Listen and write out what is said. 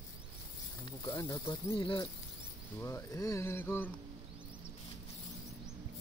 Pembukaan dapat nila 2 ekor.